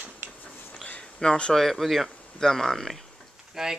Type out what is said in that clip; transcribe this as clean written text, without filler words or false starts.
Now I'll show you with them on me. Now you